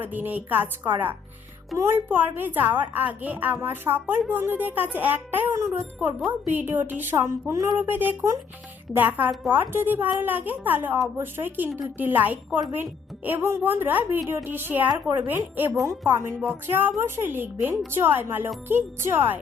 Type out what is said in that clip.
দিন এই কাজ করা। মূল পর্বে যাওয়ার আগে আমার সকল বন্ধুদের কাছে একটাই অনুরোধ করব, ভিডিওটি সম্পূর্ণরূপে দেখুন। দেখার পর যদি ভালো লাগে তাহলে অবশ্যই কিন্তু একটি লাইক করবেন এবং বন্ধুরা ভিডিওটি শেয়ার করবেন এবং কমেন্ট বক্সে অবশ্যই লিখবেন জয় মা লক্ষ্মী জয়।